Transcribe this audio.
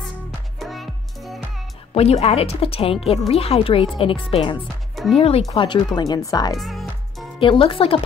When you add it to the tank, it rehydrates and expands, nearly quadrupling in size. It looks like a